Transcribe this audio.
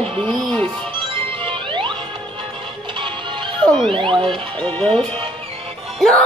Bees. Oh no, there it goes. No!